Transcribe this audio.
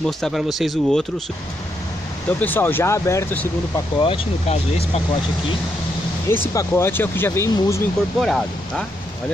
Mostrar para vocês o outro. Então, pessoal, já aberto o segundo pacote, no caso esse pacote aqui. Esse pacote é o que já vem musgo incorporado, tá? Olha.